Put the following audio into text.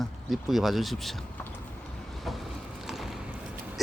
이쁘게 봐주십시오.